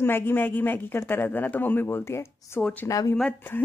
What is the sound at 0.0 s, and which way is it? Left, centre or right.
Speech, left.